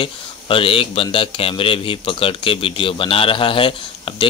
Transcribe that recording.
और एक बंदा कैमरे भी पकड़ के वीडियो बना रहा है। अब देख।